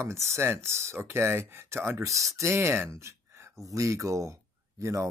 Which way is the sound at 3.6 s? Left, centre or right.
Right.